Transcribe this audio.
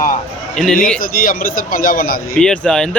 ఎన్ని? అది అమృత్సర్ పంజాబ్ అన్నది. పియర్స్ ఎంత?